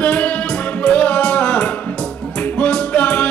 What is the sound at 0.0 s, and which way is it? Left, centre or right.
Music, left.